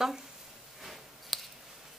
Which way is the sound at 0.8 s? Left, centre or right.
Centre.